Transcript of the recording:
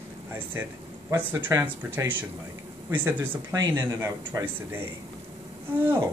I said, what's the transportation like? We said, there's a plane in and out twice a day. Oh.